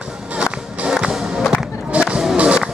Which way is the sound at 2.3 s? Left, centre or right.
Right.